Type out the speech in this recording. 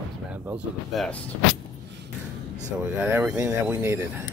Man, those are the best. So we got everything that we needed.